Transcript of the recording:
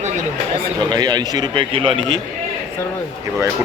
बघा, ही 80 रुपये किलो आणि ही हे बघा, हे.